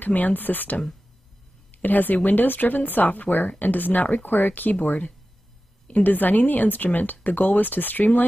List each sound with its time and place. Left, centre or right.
0.0 s speech: left
6.0 s speech: left